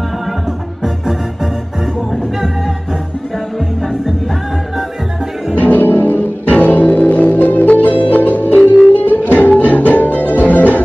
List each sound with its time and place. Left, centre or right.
0.8 s music: centre
5.6 s music: left
6.5 s music: left